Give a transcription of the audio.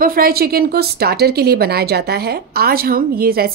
Fry chicken को starter के लिए बनाया जाता है। आज हम ये रेसिपी